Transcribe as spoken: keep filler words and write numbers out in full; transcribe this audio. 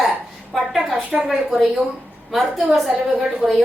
பட்ட கஷ்டங்கள் குறையும், மருத்துவ செலவுகள் குறையும்.